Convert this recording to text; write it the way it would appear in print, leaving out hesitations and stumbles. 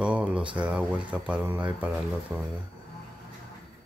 Solo se da vuelta para un lado y para el otro, ¿verdad?